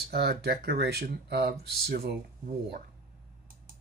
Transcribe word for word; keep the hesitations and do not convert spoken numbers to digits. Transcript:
Uh, declaration of civil war.